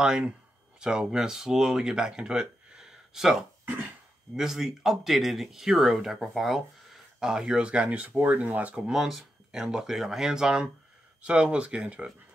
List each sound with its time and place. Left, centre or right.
0.0 s speech: centre
8.9 s speech: centre